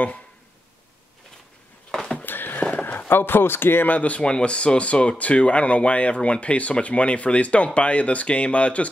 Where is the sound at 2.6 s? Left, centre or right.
Left.